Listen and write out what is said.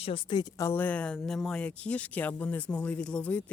Щастить, але немає кішки або не змогли відловити.